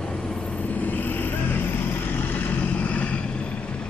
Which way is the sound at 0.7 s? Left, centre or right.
Left.